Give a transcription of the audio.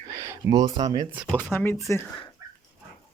Bo samiec po samicy.